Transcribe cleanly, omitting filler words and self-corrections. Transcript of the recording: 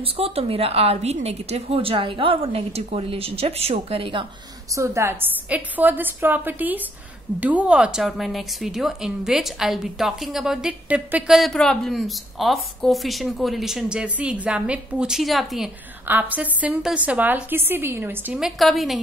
को, तो मेरा आर भी नेगेटिव हो जाएगा और वो negative correlationship show करेगा। So that's it for this properties. Do watch out my next video in which I'll be talking about the typical problems of coefficient correlation, जैसी exam में पूछी जाती हैं। आपसे सिंपल सवाल किसी भी यूनिवर्सिटी में कभी नहीं।